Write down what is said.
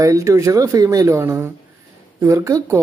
Violet Fisher ഫീമെയിലുമാണ്. ഇവർക്ക്.